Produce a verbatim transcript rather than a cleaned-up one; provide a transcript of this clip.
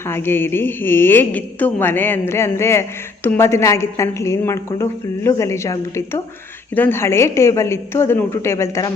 ಹಾಗೆ ಇರಿ. ಹೇಗಿತ್ತು ಮನೆ ಅಂದರೆ ಅಂದರೆ ತುಂಬ ದಿನ ಆಗಿತ್ತು ನಾನು ಕ್ಲೀನ್ ಮಾಡಿಕೊಂಡು, ಫುಲ್ಲು ಗಲೀಜಾಗ್ಬಿಟ್ಟಿತ್ತು. ಇದೊಂದು ಹಳೇ ಟೇಬಲ್ ಇತ್ತು, ಅದನ್ನು ಊಟ ಟೇಬಲ್ ಥರ.